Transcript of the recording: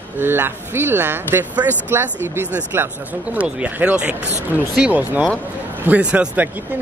La fila de First Class y Business Class. O sea, son como los viajeros exclusivos, ¿no? Pues hasta aquí tiene.